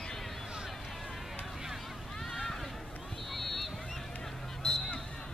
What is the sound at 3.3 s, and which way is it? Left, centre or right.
Boat, centre.